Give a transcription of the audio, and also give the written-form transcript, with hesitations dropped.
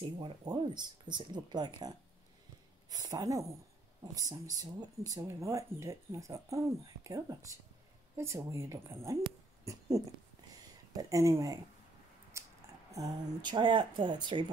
See what it was, because it looked like a funnel of some sort, and so I lightened it and I thought, oh my gosh, that's a weird looking thing. But anyway, try out the 3.